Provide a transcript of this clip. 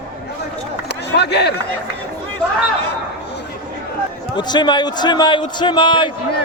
Szwagier! Utrzymaj, utrzymaj, utrzymaj!